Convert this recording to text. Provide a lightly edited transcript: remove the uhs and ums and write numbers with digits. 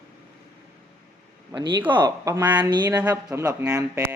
วันนี้ก็ประมาณนี้นะครับสำหรับงานแปล